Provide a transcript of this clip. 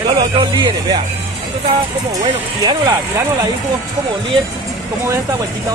Los otros líderes, vean. Esto está como bueno, tirándola ahí como líder. ¿Cómo ves esta vueltita?